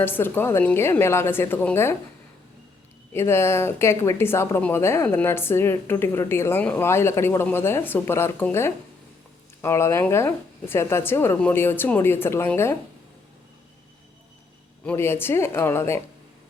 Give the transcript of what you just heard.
Nuts இருக்கோ அதை நீங்கள் மேலாக சேர்த்துக்கோங்க. இதை கேக் வெட்டி சாப்பிடும் போதே அந்த நட்ஸு டூட்டி ஃப்ரூட்டி எல்லாம் வாயில் கடி போடும் போதே சூப்பராக இருக்குங்க. அவ்வளோதாங்க, சேர்த்தாச்சு. ஒரு மூடியை வச்சு மூடி வச்சிடலாங்க. மூடியாச்சு, அவ்வளோதான்.